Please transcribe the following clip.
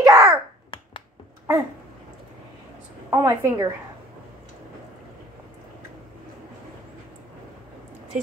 Finger! On my finger.